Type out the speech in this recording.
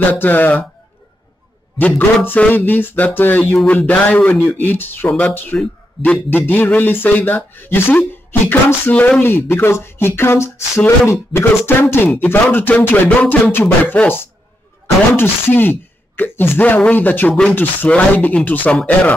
That did God say this, that you will die when you eat from that tree? Did he really say that? You see, he comes slowly because he comes slowly because tempting, if I want to tempt you, I don't tempt you by force. I want to see, is there a way that you're going to slide into some error?